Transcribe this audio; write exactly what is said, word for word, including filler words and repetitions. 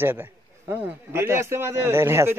आता. हां. डेली असतं माझं. डेली असतं.